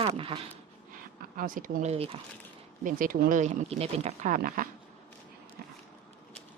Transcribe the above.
บนะคะ เอาใส่ถุงเลยค่ะ แบ่งใส่ถุงเลยให้มันกินได้เป็นกับคาบนะคะ